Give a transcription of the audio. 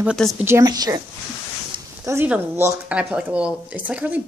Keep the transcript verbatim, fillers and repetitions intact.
About this pajama shirt. It doesn't even look, and I put like a little, it's like really